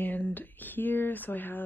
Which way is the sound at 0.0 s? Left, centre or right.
Left.